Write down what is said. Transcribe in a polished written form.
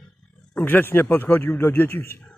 Grzecznie podchodził do dzieci.